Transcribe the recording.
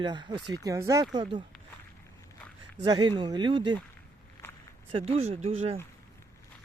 Освітнього закладу. Загинули люди. Це дуже-дуже.